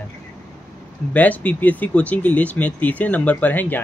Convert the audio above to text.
Best PPSC coaching की list में तीसरे नंबर पर है ज्ञान।